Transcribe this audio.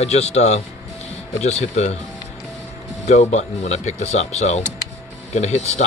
I just hit the go button when I picked this up, so gonna hit stop.